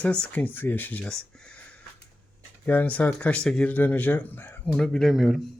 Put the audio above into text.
Sıkıntı yaşayacağız. Yani saat kaçta geri döneceğim onu bilemiyorum.